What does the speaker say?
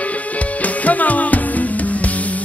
Come on.